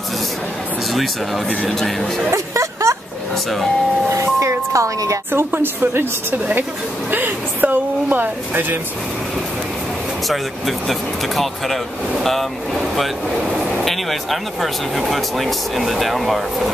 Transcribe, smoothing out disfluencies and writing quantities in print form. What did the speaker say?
This is Lisa. I'll give you to James. So. Here it's calling again. So much footage today. So much. Hey James. Sorry, the call cut out. But anyways, I'm the person who puts links in the down bar for the